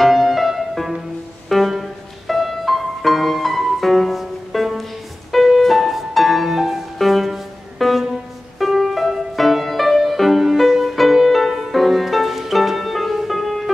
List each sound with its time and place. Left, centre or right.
0.0 s music: centre